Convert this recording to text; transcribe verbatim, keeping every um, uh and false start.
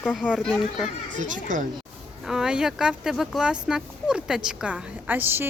Яка гарненька. Зачекай. А яка в тебе класна курточка. А ще